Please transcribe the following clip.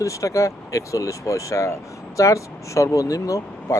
টাকা 41 পয়সা। চার্জ সর্বনিম্ন 5।